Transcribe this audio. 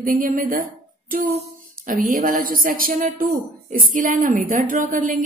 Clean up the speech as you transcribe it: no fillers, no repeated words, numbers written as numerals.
देंगे हम इधर 2। अब ये वाला जो सेक्शन है 2, इसकी लाइन हम इधर ड्रॉ कर लेंगे।